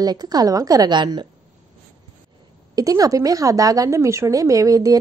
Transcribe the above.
එක්ක කලවම් කරගන්න. ඉතින් අපි මේ හදාගන්න මිශ්‍රණය මේ විදිහට.